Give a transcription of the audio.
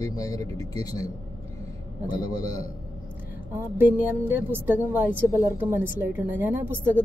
ഭയങ്കര ഡെഡിക്കേഷൻ ആയിരുന്നു. പല പല ആ ബെന്യാമിന്റെ പുസ്തകം വായിച്ച പലർക്കും മനസ്സിലായിട്ടുണ്ട്. ഞാൻ ആ പുസ്തകത്തിൽ.